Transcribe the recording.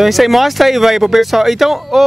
Então isso aí, mostra aí, vai, pro pessoal. Então,